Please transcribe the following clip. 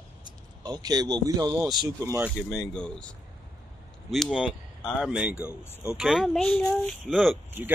Okay, well, we don't want supermarket mangoes. We want our mangoes, okay? Our mangoes? Look, you got.